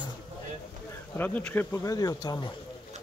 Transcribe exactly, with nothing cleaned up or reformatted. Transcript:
Radnički je pobedio tamo.